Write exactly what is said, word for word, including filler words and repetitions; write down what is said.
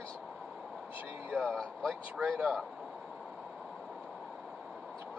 She uh, lights right up.